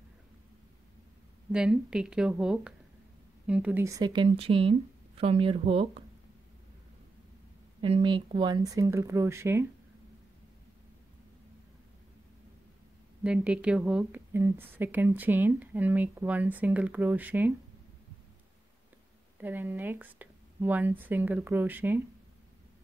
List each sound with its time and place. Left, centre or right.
1.5 s speech: centre
7.8 s speech: centre
13.2 s speech: centre
19.4 s speech: centre